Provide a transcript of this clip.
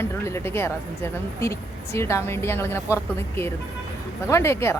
വണ്ടിയുടെ ഉള്ളിലോട്ട് കയറാം. സുനിച്ചേട്ടൻ തിരിച്ചിടാൻ വേണ്ടി ഞങ്ങളിങ്ങനെ പുറത്ത് നിൽക്കുകയായിരുന്നു. അതൊക്കെ വണ്ടിയൊക്കെ കയറാം.